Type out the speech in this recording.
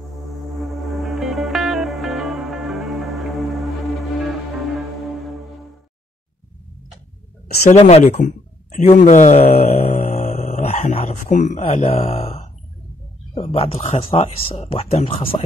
السلام عليكم. اليوم راح نعرفكم على بعض الخصائص، واحدة من الخصائص.